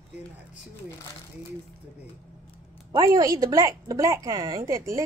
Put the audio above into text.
They're not chewy like they used to be. Why you don't eat the black kind? Ain't that the